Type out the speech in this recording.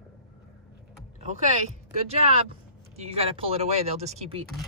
Okay, good job. You got to pull it away. They'll just keep eating.